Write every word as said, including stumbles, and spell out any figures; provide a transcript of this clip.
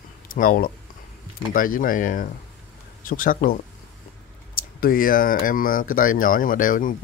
Ngầu lắm. Tay chiếc này xuất sắc luôn. Tuy em cái tay em nhỏ nhưng mà đeo.